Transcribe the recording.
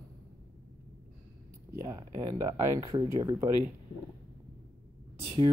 Yeah, and I encourage everybody to